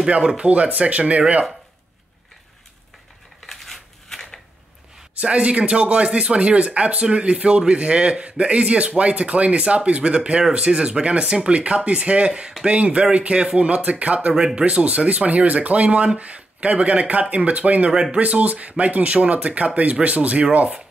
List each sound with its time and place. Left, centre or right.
0.1 s speech: centre
3.4 s crushing: centre
5.2 s speech: right